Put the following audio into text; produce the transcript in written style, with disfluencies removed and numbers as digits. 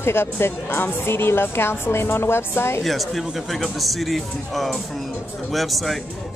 Pick up the CD Love Counseling on the website? Yes, people can pick up the CD from the website.